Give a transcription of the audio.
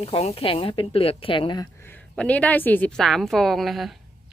ของแข็งนะคะเป็นเปลือกแข็งนะคะ วันนี้ได้43ฟองนะคะ